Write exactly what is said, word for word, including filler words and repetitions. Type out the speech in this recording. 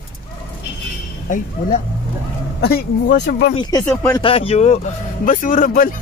Ay, wala. Ay, mukha siyang pamilya sa malayo. Basura pala.